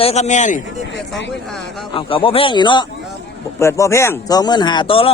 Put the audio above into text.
ครับแม่นี่ เปิด 25,000 ครับ เอา ก็บ่แพงอีกเนาะ เปิดบ่แพง 25,000 ต่อรอง